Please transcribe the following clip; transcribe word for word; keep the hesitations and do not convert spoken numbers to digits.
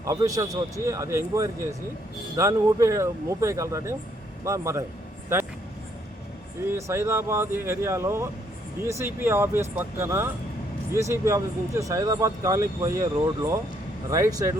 Officials వచ్చి అది enquiry చేసి దాన్ని మూపే మూపేయగలరని మా మనవి. ఈ సైదాబాద్ ఏరియాలో డీసీపీ ఆఫీస్ పక్కన, డీసీపీ ఆఫీస్ నుంచి సైదాబాద్ కాలనీకి పోయే రోడ్లో రైట్ సైడ్లో.